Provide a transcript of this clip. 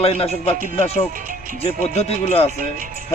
নাশক বা কীটনাশক যে পদ্ধতিগুলো আছে।